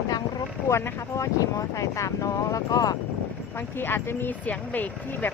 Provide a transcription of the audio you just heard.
ดังรบกวนนะคะ เพราะว่าขี่มอเตอร์ไซค์ตามน้อง แล้วก็ บางทีอาจจะมีเสียงเบรกที่แบบ